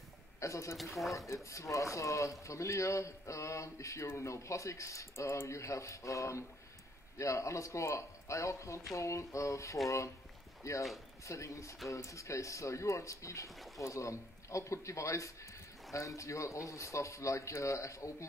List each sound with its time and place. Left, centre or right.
0.4 s speech: left
0.7 s speech: centre
1.1 s speech: left